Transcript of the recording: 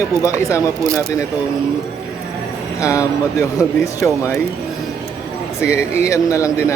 Po ba isama po natin itong what do you call this, siomai? Sige, i-ano na lang din.